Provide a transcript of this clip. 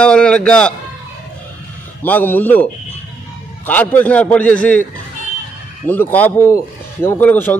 కావాలనగా మాకు ముందు కార్పొరేషన్ ఏర్పాటు చేసి ముందు కాపు యువకులకు చదువు.